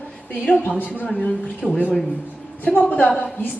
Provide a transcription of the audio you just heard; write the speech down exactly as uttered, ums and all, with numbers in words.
근데 이런 방식으로 하면 그렇게 오래 걸립니다. 생각보다 이.